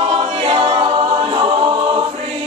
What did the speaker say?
Onofri.